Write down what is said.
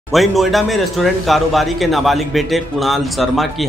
वहीं नोएडा में रेस्टोरेंट कारोबारी के नाबालिग बेटे कुणाल शर्मा की